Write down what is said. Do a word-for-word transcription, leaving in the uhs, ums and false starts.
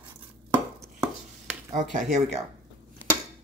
Okay, here we go.